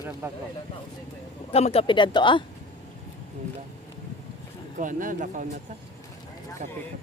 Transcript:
Ka magkape dadto ah. Wala. Kuha na, lakaw na ta. Kape.